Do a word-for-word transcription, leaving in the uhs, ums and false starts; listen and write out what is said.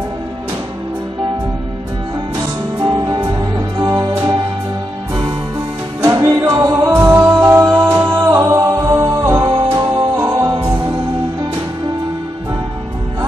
I miss you, you know. Let me go home.